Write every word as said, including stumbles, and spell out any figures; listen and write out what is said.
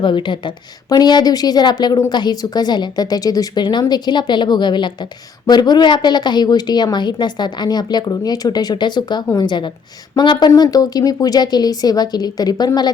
प्रभावी ठरतात. पण या दिवशी जर आपल्याकडून काही चुका झाल्या तर त्याचे दुष्परिणाम देखील आपल्याला भोगावे लागतात. भरपूर वेळा आपल्याला काही गोष्टी या माहीत नसतात आणि आपल्याकडून या छोट्या छोट्या चुका होऊन जातात. मग आपण म्हणतो की मी पूजा केली, सेवा केली, तरी पण मला.